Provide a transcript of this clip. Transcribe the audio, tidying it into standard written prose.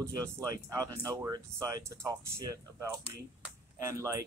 Just like out of nowhere decided to talk shit about me, and like.